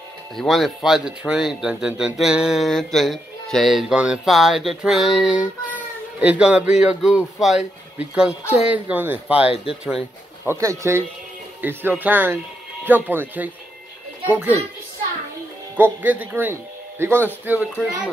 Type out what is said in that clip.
He wanna fight the train. Dun, dun, dun, dun, dun. Chase gonna fight the train. It's gonna be a good fight because Chase gonna fight the train. Okay, Chase, it's your time. Jump on it, Chase. Go get it. Go get the green. He's gonna steal the Christmas.